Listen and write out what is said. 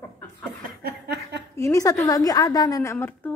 Ini satu lagi ada nenek mertua.